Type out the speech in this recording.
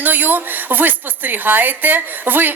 Ви спостерігаєте, ви.